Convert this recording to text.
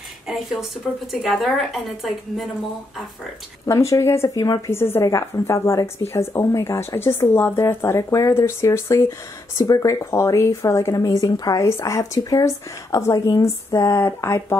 And I feel super put together, and it's like minimal effort. Let me show you guys a few more pieces that I got from Fabletics because oh my gosh, I just love their athletic wear. They're seriously super great quality for like an amazing price. I have two pairs of leggings that I bought.